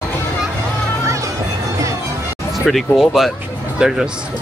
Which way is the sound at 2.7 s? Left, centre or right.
Centre.